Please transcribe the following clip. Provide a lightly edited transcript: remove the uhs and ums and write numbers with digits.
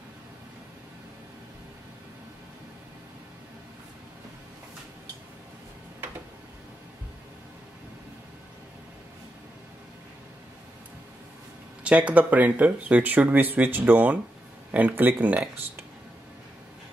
Check the printer, so it should be switched on, and click next.